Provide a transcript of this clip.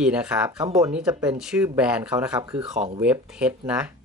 นะครับ ข้างบนนี้จะเป็นชื่อแบรนด์เขานะครับ คือของ Webtet นะ